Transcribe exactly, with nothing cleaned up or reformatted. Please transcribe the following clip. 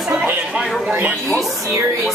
Are you serious?